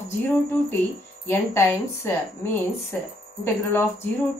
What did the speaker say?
0 to t n times means integral of 0.